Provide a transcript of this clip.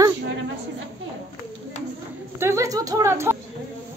تُہۍ ؤتھِو تھوڑا۔